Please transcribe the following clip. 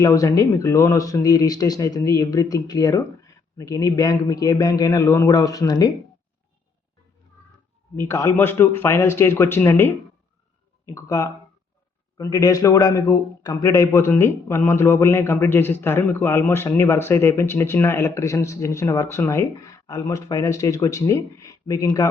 House అండి. మీకు loan వస్తుంది, రిజిస్ట్రేషన్ అవుతుంది, ఎవ్రీథింగ్ క్లియర్. మీకు ఎనీ బ్యాంక్, మీకు ఏ బ్యాంక్ అయినా లోన్ కూడా వస్తుందండి. మీకు ఆల్మోస్ట్ ఫైనల్ స్టేజ్కి వచ్చిందండి. ఇంకొక 20 డేస్లో కూడా మీకు కంప్లీట్ అయిపోతుంది. 1 మంత్ లోపలనే కంప్లీట్ చేసిస్తారు. మీకు ఆల్మోస్ట్ అన్ని వర్క్స్ అయితే అయిపోయింది. చిన్న చిన్న ఎలక్ట్రీషియన్స్ చిన్న చిన్న వర్క్స్ ఉన్నాయి. ఆల్మోస్ట్ ఫైనల్ స్టేజ్కి వచ్చింది. మీకు ఇంకా.